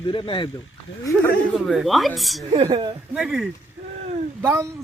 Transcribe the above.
দূরে মেহে দেও। নাকি দাম।